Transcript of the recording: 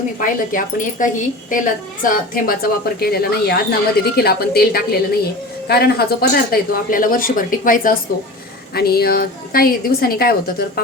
तुम्ही पाहिलं की आपण एकही तेलाचा थेंबाचा वापर केलेला नाही आहे. आदनामध्ये देखील आपण तेल टाकलेलं नाही आहे, कारण हा जो पदार्थ आहे तो आपल्याला वर्षभर टिकवायचा असतो. आणि काही दिवसांनी काय होतं तर.